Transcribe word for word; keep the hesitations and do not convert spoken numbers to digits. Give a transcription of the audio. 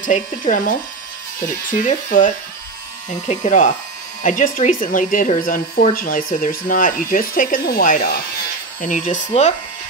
Take the Dremel, put it to their foot, and kick it off. I just recently did hers, unfortunately, so there's not, you just taking the white off. And you just look.